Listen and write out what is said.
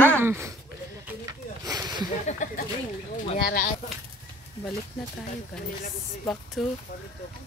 Balik na tayo, guys. Back to